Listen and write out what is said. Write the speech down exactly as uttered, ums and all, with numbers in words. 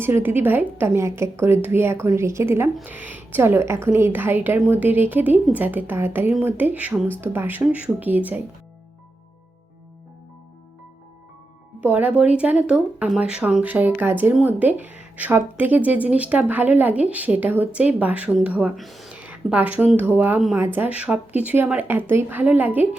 ছিল দিদিভাই, তো আমি এক এক করে ধুয়ে এখন রেখে দিলাম। চলো এখন এই ধাড়িটার মধ্যে রেখে দিই, যাতে তাড়াতাড়ির মধ্যে সমস্ত বাসন শুকিয়ে যায়। বরাবরই জানো তো, আমার সংসারের কাজের মধ্যে সবথেকে যে জিনিসটা ভালো লাগে সেটা হচ্ছে এই বাসন ধোয়া। বাসন ধোয়া, মাজা সব কিছুই আমার এতই ভালো লাগে।